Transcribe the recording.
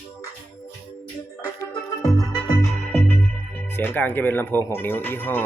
เสียงกลางจะเป็นลำโพง 6 นิ้วยี่ห้อ